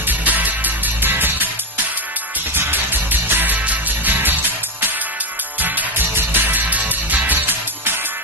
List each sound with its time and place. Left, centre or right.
0.1 s music: right
2.6 s music: right
6.1 s music: right